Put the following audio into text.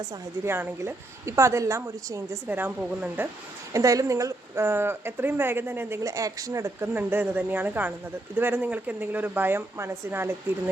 സാഹചര്യമാണെങ്കിൽ ഇപ്പോൾ അതെല്ലാം ഒരു ചേഞ്ചസ് വരാൻ പോകുന്നുണ്ട്. എന്തായാലും നിങ്ങൾ എത്രയും വേഗം തന്നെ എന്തെങ്കിലും ആക്ഷൻ എടുക്കുന്നുണ്ട് എന്ന് തന്നെയാണ് കാണുന്നത്. ഇതുവരെ നിങ്ങൾക്ക് എന്തെങ്കിലും ഒരു ഭയം മനസ്സിനാലെത്തിയിരുന്നു.